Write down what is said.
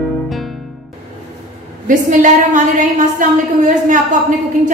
बिस्मिल्लाहिर्रहमानिर्रहीम। अस्सलाम वालेकुम व्यूअर्स, मैं आपको अपने कुकिंग।